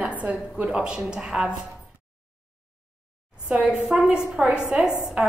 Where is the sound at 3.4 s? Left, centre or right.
Centre.